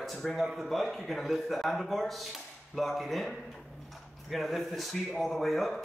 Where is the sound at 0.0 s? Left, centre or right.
Centre.